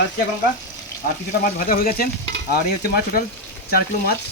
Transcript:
আজকে এখন আমরা আর কিছুটা মাছ ভাজা হয়ে গেছে। আর এই হচ্ছে মাছ, টোটাল 4 কিলো মাছ।